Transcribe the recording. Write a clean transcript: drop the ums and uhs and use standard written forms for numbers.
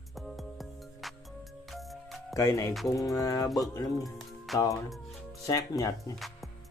Cây này cũng bự lắm nha, to lắm, sát nhật nha.